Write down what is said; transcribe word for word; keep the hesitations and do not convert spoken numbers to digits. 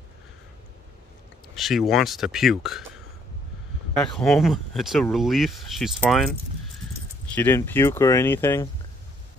She wants to puke. Back home, it's a relief. She's fine. She didn't puke or anything.